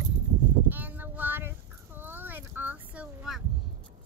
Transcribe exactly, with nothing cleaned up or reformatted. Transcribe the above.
And the water's cold and also warm.